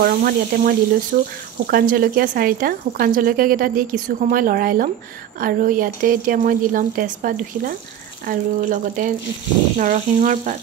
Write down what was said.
গৰম হোৱাত ইয়াতে মই দি লৈছোঁ শুকান জলকীয়া চাৰিটা। শুকান জলকীয়াকেইটা দি কিছু সময় লৰাই ল'ম আৰু ইয়াতে এতিয়া মই দি ল'ম তেজপাত দুখিলা আৰু লগতে নৰসিংহৰ পাত।